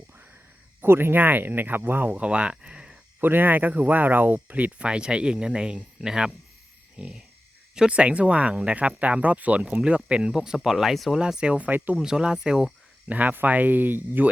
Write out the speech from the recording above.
พูดง่ายๆนะครับว่าวเขาว่า พูดง่ายๆก็คือว่าเราผลิตไฟใช้เองนั่นเองนะครับ นี่ ชุดแสงสว่างนะครับ ตามรอบสวนผมเลือกเป็นพวกสปอตไลท์โซลาร์เซลล์ไฟตุ้มโซลาร์เซลล์นะฮะไฟ